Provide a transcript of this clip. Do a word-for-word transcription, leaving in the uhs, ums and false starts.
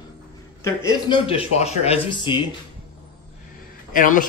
There is no dishwasher, as you see. And I'm gonna